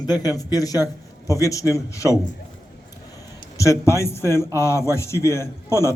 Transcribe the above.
Dechem w piersiach powietrznym show. Przed państwem, a właściwie ponad